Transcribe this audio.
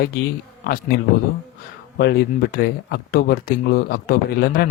ಅಷ್ಟು ನಿಲ್ಬೋದು. ಹೊಳ್ಳಿ ಇದನ್ನ ಬಿಟ್ಟರೆ ಅಕ್ಟೋಬರ್ ತಿಂಗಳು, ಅಕ್ಟೋಬರ್ ಇಲ್ಲಾಂದರೆ.